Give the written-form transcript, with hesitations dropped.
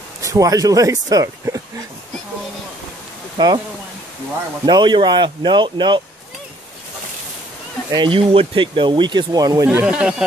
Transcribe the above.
Why is your leg stuck? Huh? No, Uriah. No, no. And you would pick the weakest one, wouldn't you?